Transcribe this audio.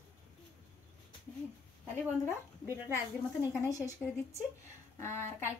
তাহলে বন্ধুরা ভিডিওটা আজকের মতন এখানেই শেষ করে দিচ্ছি। আর কাল।